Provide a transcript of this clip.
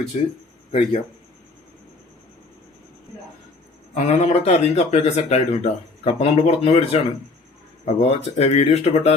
ഒഴിച്ച് കഴിക്കാം. അങ്ങനെ നമ്മുടെ കറിയും കപ്പയൊക്കെ സെറ്റായിട്ടുണ്ട് കേട്ടോ. കപ്പ നമ്മൾ പുറത്തുനിന്ന് മേടിച്ചാണ്. അപ്പോൾ വീഡിയോ ഇഷ്ടപ്പെട്ടാൽ.